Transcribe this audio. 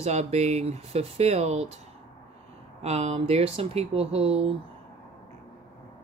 Are being fulfilled. There's some people who